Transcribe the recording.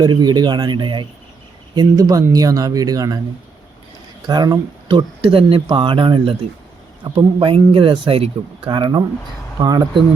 ഒരു വീട് കാണാനിടയായി. എന്ത് ഭംഗിയാണ് ആ വീട് കാണാൻ. കാരണം തൊട്ട് തന്നെ പാടാണുള്ളത്. അപ്പം ഭയങ്കര രസമായിരിക്കും. കാരണം പാടത്ത്.